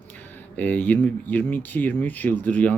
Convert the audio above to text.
20, 22-23 yıldır.